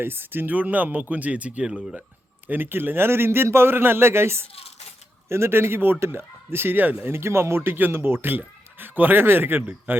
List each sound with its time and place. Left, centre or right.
0.0 s speech: right; by 2.0 s centre
2.5 s speech: right